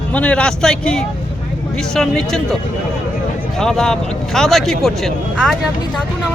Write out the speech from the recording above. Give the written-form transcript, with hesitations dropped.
মানে রাস্তায় কি বিশ্রাম নিচ্ছেন তো? খাওয়া দাওয়া কি করছেন? আজ আপনি থাকুন।